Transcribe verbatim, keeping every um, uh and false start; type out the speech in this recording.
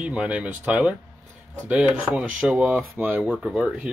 My name is Tyler. Today I just want to show off my work of art here.